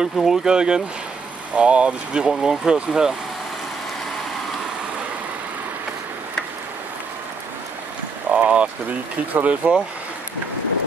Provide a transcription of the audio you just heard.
Lyngby Hovedgade igen. Og vi skal lige rundt rundkørslen her. Og skal lige kigge sig lidt for.